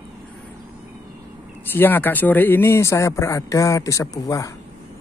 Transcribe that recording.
Siang agak sore ini saya berada di sebuah